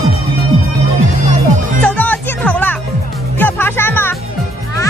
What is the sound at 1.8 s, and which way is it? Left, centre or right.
Music, centre.